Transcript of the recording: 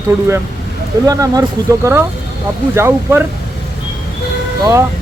થોડું એમ. પેલું આના મરખું તો કરો બાપુ, જાવ ઉપર તો.